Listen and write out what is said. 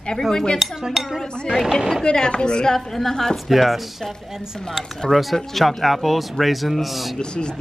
Everyone get some Haroset. Get the good apple stuff and the hot spicy stuff and some matzo. Haroset, chopped apples, raisins. This is